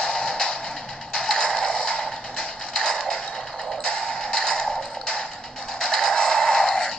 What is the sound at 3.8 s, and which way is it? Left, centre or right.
Music, left.